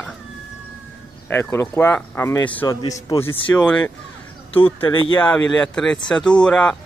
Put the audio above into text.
Eccolo qua, ha messo a disposizione tutte le chiavi, le attrezzature.